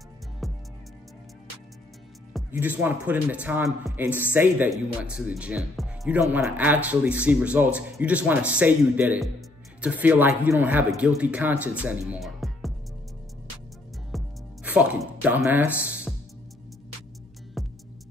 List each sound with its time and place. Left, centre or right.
0.4 s music: centre
2.5 s a man's voice: centre
5.8 s music: centre
6.3 s a man's voice: centre
12.1 s music: centre
14.1 s music: centre
17.6 s music: centre